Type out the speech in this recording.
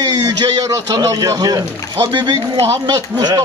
Yüce yaratan Allah'ım, Habibi Muhammed Mustafa.